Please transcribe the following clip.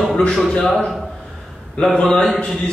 Le chocage, la grenaille utilise.